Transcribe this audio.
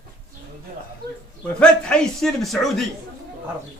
وفتحي السي المسعودي.